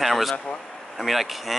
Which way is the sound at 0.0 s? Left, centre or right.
Centre.